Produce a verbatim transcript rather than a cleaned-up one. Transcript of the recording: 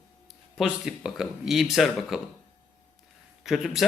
Pozitif bakalım, iyimser bakalım. Kötümser.